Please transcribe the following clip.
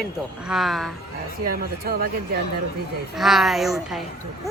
તો. હા. શિયાળામાં તો 6 વાગે ને ત્યાં અંધારું થઈ જાય છે. હા, એવું થાય.